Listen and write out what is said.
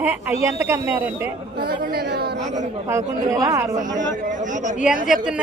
అయ్యి ఎంతకు అమ్మారంటే? 11,600. ఇవి ఎంత చెప్తున్నారు?